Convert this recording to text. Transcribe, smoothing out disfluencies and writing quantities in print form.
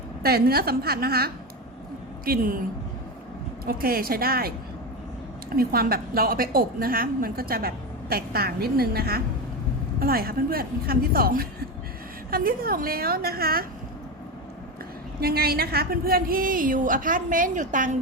แต่เนื้อสัมผัสนะคะ กลิ่น โอเคใช้ได้ มีความแบบเราเอาไปอบนะคะ มันก็จะแบบแตกต่างนิดนึงนะคะ อร่อยค่ะเพื่อนๆคำที่สอง คำที่สองแล้วนะคะ ยังไงนะคะเพื่อนๆที่อยู่อพาร์ตเมนต์อยู่ต่าง